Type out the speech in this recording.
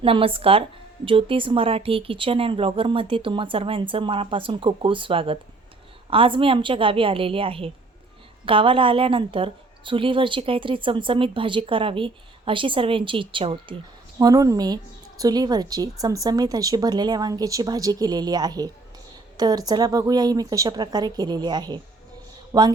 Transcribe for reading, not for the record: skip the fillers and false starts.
नमस्कार, ज्योतिष Marathi kitchen and ब्लॉगरमध्ये तुम्हा सर्वांचं मनापासून खूप खूप स्वागत. आज मी आमच्या गावी आलेली आहे. गावाला आल्यानंतर चुलीवरची काहीतरी चमचमीत भाजी करावी अशी सर्वांची इच्छा होती, म्हणून मी चुलीवरची चमचमीत अशी भरलेल्या वांग्याची भाजी केलेली आहे. तर चला बघूया ही मी कशा प्रकारे केलेली आहे. वांगे.